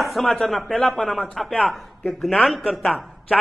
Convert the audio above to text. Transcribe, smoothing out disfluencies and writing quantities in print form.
સમાચારના પહેલા પાનામાં છાપ્યા કે જ્ઞાન કરતા.